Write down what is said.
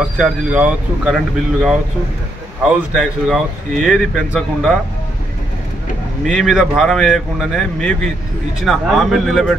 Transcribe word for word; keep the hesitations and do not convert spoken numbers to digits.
Bus ఛార్జీలు కావచ్చు, current బిల్లులు కావచ్చు, హౌస్ ట్యాక్సులు కావచ్చు, ఏది పెంచకుండా మీ మీద భారం వేయకుండానే మీకు ఇచ్చిన హామీలు నిలబెట్టు.